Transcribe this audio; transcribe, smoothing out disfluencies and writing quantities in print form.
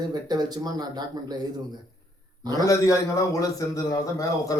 வெட்ட வெளிச்சமாக நான் டாக்குமெண்ட்டில் எழுதுவேங்க. மேலதிகாரிகள்லாம் ஊழல் செஞ்சதுனால தான் மேலே உட்கார.